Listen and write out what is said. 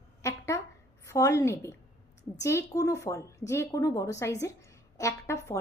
একটা ফল নেবে, যে কোনো ফল, যে কোনো বড় সাইজের একটা ফল।